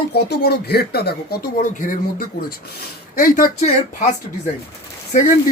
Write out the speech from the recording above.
কত বড় ঘেরটা দেখো, কত বড় ঘেরের মধ্যে করেছে। এই থাকছে এর first design. Second.